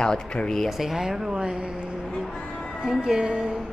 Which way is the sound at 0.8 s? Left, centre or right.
Centre.